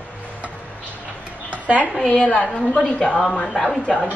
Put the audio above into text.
Sáng nay là không có đi chợ mà anh Bảo đi chợ.